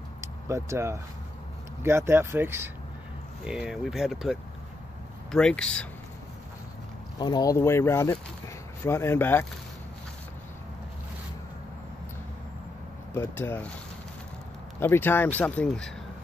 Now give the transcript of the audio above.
But got that fixed, and we've had to put brakes on all the way around it, front and back. But every time something